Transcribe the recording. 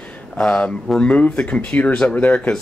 Remove the computers that were there because